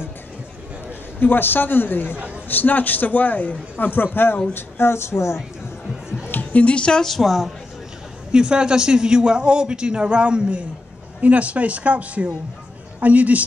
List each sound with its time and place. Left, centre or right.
1.2 s a man's voice: left
6.5 s speech: left
7.0 s a woman's voice: centre
8.3 s speech: centre